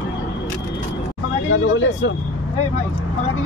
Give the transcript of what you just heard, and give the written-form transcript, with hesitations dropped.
সব একই। এই ভাই, সব একই।